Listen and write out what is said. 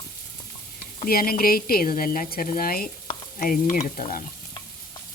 ഇത് ഞാൻ ഗ്രേറ്റ് ചെയ്തതല്ല, ചെറുതായി അരിഞ്ഞെടുത്തതാണ്.